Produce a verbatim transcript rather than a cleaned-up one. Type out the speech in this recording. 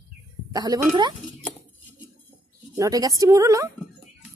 তাহলে বন্ধুরা, নটে গাছটি মরলো।